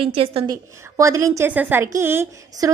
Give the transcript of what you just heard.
వదిలించేస్తుంది. వదిలించేసేసరికి.